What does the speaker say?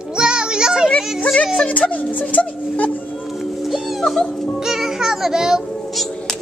Whoa, lion! It's on your tummy! It's on your tummy! Get a helmet, Boo.